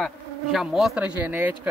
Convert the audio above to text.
Já mostra a genética.